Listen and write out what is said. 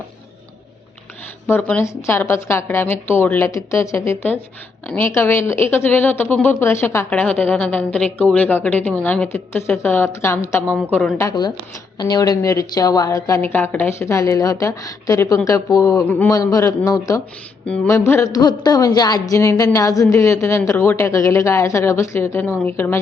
भरपूर 4-5 काकड्या आम्ही तोडल्या तिथंच्या तिथंच. आणि एकच वेल होता, पण भरपूर अशा काकड्या होत्या त्यांना. त्यानंतर एक कवळी काकडी होती म्हणून आम्ही तिथंच त्याचं काम तमाम करून टाकलं. आणि एवढ्या मिरच्या, वाळक आणि काकड्या अशा झालेल्या होत्या, तरी पण काय मन भरत नव्हतं. मग भरत होतं म्हणजे आजीने त्यांनी अजून दिले होते. नंतर गोट्या का गेले, गाया सगळ्या बसलेल्या होत्या. मग इकडे.